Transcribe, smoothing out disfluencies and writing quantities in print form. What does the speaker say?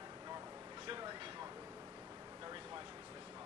Normal. It should already be normal. No reason why it should be switched off.